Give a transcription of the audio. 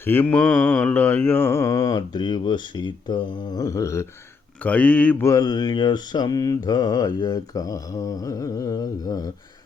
హిమాలయాద్రివసిత Kaivalya సంధాయక.